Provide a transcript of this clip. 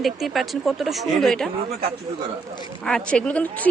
দেখতেই পাচ্ছেন কতটা সুন্দর এটা। আচ্ছা, এগুলো কিন্তু।